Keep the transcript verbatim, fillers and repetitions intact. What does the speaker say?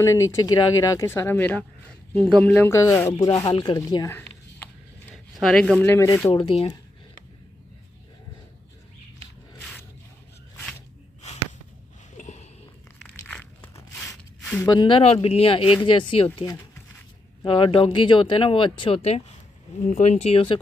उन्होंने नीचे गिरा गिरा के सारा मेरा गमलों का बुरा हाल कर दिया, सारे गमले मेरे तोड़ दिए हैं। बंदर और बिल्लियाँ एक जैसी होती हैं, और डॉगी जो होते हैं ना वो अच्छे होते हैं, उनको इन चीज़ों से।